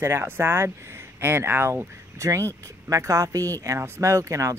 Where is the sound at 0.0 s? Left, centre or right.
Right.